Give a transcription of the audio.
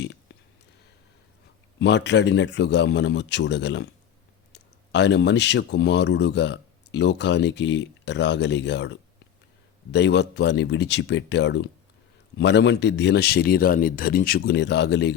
మాట్లాడినట్లుగా మనము చూడగలం. ఆయన మనుష్య కుమారుడుగా లోకానికి రాగలిగాడు. దైవత్వాన్ని విడిచిపెట్టాడు. మనవంటి దీన శరీరాన్ని ధరించుకుని రాగలిగాడు.